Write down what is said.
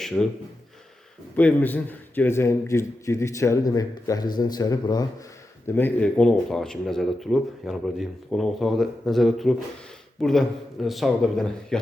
Bu evimizin girdik içəri, demək dəhlizdən içəri bura demək qonaq otağı kimi nəzərdə tutulub. Yəni bura deyim, qonaq otağı da nəzərdə tutulub. Burada sağda bir dənə.